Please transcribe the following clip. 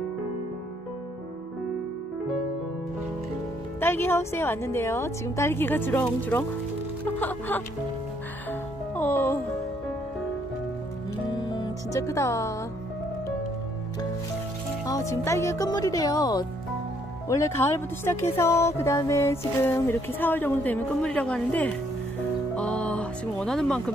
딸기 하우스에 왔는데요. 지금 딸기가 주렁주렁. 진짜 크다. 아, 지금 딸기가 끝물이래요. 원래 가을부터 시작해서 그 다음에 지금 이렇게 4월 정도 되면 끝물이라고 하는데, 지금 원하는 만큼.